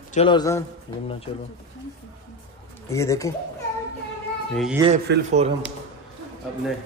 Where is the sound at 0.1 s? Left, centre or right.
Centre.